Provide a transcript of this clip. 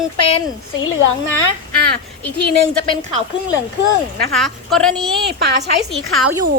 เป็นสีเหลืองนะ อีกทีหนึ่งจะเป็นขาวครึ่งเหลืองครึ่งนะคะ กรณีป๋าใช้สีขาวอยู่